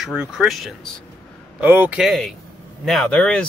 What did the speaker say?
True Christians. Okay, now there is